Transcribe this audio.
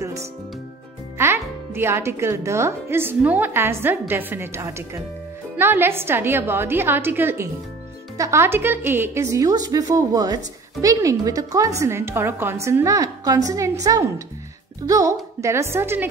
And the article the is known as the definite article. Now let's study about the article A. The article A is used before words beginning with a consonant or a consonant sound. Though there are certain